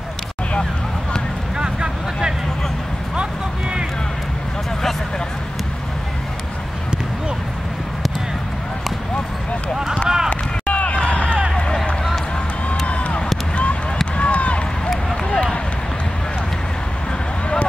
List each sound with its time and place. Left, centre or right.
10.0 s run: centre
10.7 s run: left
12.8 s a sound: left
14.1 s run: left